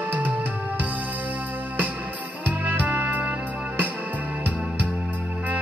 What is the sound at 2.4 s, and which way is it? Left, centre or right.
Music, right.